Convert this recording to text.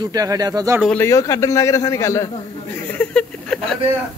छुट्टिया खड़ा था, झाड़ू ले यो काटन लग रहा था निकाल।